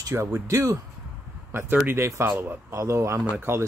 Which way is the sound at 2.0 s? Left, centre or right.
Right.